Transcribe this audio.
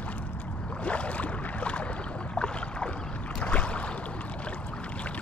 (no speech)